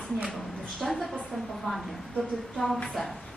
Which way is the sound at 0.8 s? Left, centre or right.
Centre.